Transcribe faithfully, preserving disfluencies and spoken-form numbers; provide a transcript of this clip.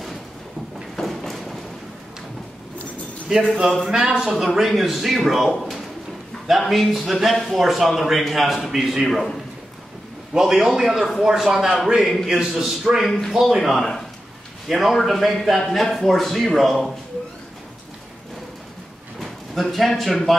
If the mass of the ring is zero, that means the net force on the ring has to be zero. Well, the only other force on that ring is the string pulling on it. In order to make that net force zero, the tension by